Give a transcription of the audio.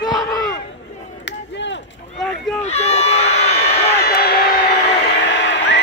Let's go, Summer!